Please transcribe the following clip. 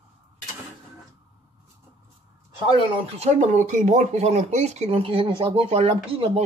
Sale non ci serve perché i polpi sono freschi, non ci serve questo alla fine poi.